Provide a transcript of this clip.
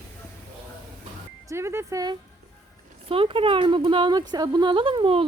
Cevat Efe, son kararımı bunu almak için bunu alalım mı oğlum?